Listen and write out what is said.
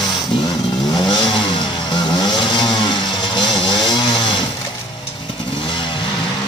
(no speech)